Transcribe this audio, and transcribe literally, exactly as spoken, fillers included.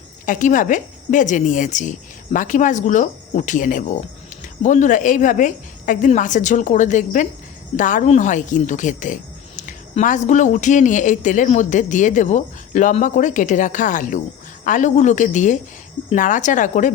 একইভাবে ভেজে নিয়েছি। বাকি মাছগুলো উঠিয়ে নেব। বন্ধুরা, এইভাবে একদিন মাছের ঝোল করে দেখবেন, দারুণ হয় কিন্তু খেতে। মাছগুলো উঠিয়ে নিয়ে এই তেলের মধ্যে দিয়ে দেব লম্বা করে কেটে রাখা আলু। আলুগুলোকে দিয়ে নাড়াচাড়া করে।